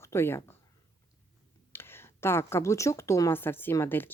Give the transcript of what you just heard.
Хто як. Так, каблучок Томаса в цій модельці.